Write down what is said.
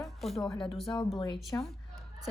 По догляду за обличчям. Це